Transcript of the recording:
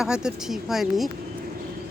হয়তো ঠিক হয়নি।